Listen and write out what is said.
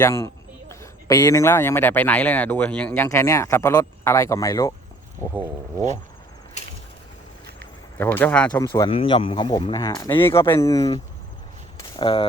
ยัง ปีนึงแล้วยังไม่ได้ไปไหนเลยนะดูยังแค่เนี้ยสับปะรดอะไรก็ไม่รู้โอ้โห เดี๋ยวผมจะพาชมสวนหย่อมของผมนะฮะนี่ก็เป็น